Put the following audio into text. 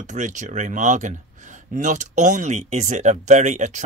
Bridge at Remagen. Not only is it a very